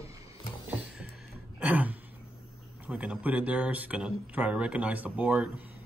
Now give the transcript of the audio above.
We're gonna put it there. It's gonna try to recognize the board.